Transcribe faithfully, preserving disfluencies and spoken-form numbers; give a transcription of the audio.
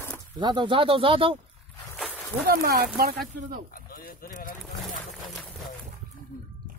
যা দাও যা দাও যা দাও, ওটা না একবার কাজ করে দাও।